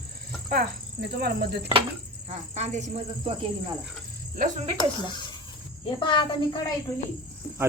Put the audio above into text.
पा, मी तुम्हाला मदत केली. हा, कांद्याची मदत तो केली मला. लसूण बी ठेचला. हे पहा, आता मी कढाई ठेवली.